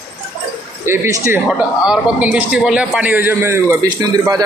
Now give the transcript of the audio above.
এই বৃষ্টি হঠাৎ আর কতক্ষণ বৃষ্টি বললে পানি হয়ে যাবে বিষ্ণুদের বাজার।